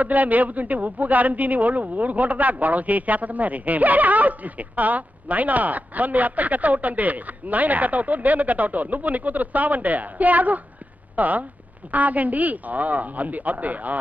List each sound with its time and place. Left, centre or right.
0.0 s a man's voice: right